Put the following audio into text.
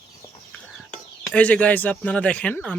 এই যে গাইজ, আপনারা দেখেন।